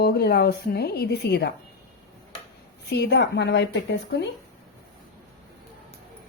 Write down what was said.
పోగులు ఇలా వస్తున్నాయి. ఇది సీదా సీదా మన వైపు పెట్టేసుకుని.